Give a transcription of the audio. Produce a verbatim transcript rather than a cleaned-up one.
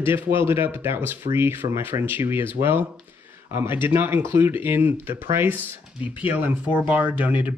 Diff welded up, but that was free from my friend Chewy as well. Um, I did not include in the price the P L M four bar donated.